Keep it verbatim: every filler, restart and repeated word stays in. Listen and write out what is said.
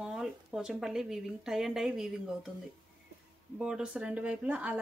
Small Pochampally weaving, tie and dye weaving అవుతుంది. Borders రెండు వైపులా. అలా.